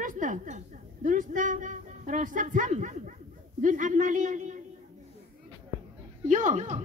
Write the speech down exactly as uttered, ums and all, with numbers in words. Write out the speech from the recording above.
दुरुस्त दुरुस्त र सक्षम जुन आत्माले यो।